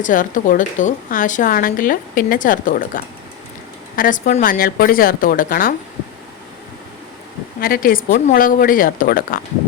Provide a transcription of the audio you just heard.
ചേർത്ത് കൊടുത്തു. ആവശ്യമാണെങ്കിൽ പിന്നെ ചേർത്ത് കൊടുക്കാം. അര സ്പൂൺ മഞ്ഞൾപ്പൊടി ചേർത്ത് കൊടുക്കണം. അര ടീസ്പൂൺ മുളക് പൊടി ചേർത്ത് കൊടുക്കാം.